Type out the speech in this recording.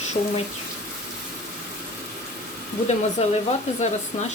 Шумить. Будемо заливати зараз наш.